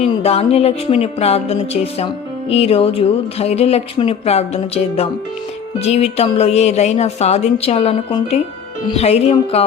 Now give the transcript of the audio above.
ధాన్యలక్ష్మిని ప్రార్థన చేశాం. ఈరోజు ధైర్యలక్ష్మిని ప్రార్థన చేద్దాం. జీవితంలో ఏదైనా సాధించాలనుకుంటే ధైర్యం.